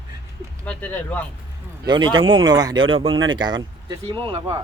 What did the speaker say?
มันจะได้ล่วง เดี๋ยวนี้จังโมงแล้ววะเดี๋ยวเบิ่งนาฬิกาก่อน จะ4 โมงแล้วพ่อ